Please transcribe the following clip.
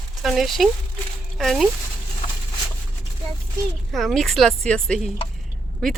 चण्याशी आणि लस्सी. हा, मिक्स लस्सी असते ही.